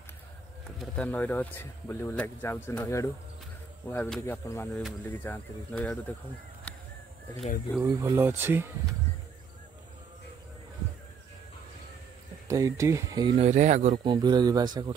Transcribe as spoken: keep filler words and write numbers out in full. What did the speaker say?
ତ ବର୍ତ୍ତମାନ ନଈରେ ଅଛି, ବୁଲି ବୁଲାକି ଯାଉଛି ନଈ ଆଡ଼ୁ। ମୁଁ ଭାବିଲି କି ଆପଣମାନେ ବି ବୁଲିକି ଯାଆନ୍ତୁ ନଈ ଆଡ଼ୁ। ଦେଖ, ଏଠିକାର ଭିଉ ବି ଭଲ ଅଛି। ତ ଏଇଠି ଏଇ ନଈରେ ଆଗରୁ କୁମ୍ଭୀର ଯିବା ଆସିବା।